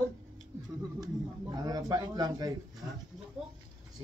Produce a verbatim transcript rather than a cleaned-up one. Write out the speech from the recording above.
Ang pait lang kay.